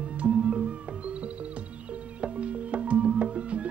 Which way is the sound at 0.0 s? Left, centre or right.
Right.